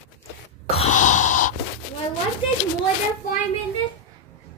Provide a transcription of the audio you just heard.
My life takes more than 5 minutes.